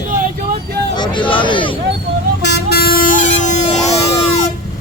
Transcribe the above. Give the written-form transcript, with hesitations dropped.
ఐకమత్యం.